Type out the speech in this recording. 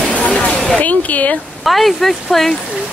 Thank you. Why is this place?